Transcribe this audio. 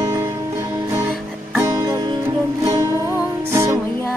At ang galing-galing mong sumayaw.